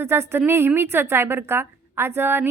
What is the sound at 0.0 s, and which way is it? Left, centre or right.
A woman's voice, right.